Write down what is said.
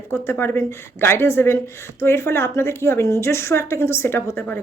করতে পারবেন, গাইডেন্স দেবেন। তো এর ফলে আপনাদের কী হবে, নিজস্ব একটা কিন্তু সেট হতে পারে।